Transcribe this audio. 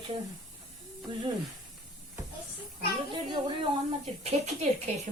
Güzün. Ama der yoğuruyorsun ama der peki der keşim.